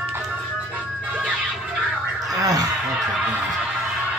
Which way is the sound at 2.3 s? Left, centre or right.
Right.